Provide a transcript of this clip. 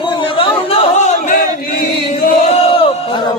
پورو نه هو ميٽيندو. پر.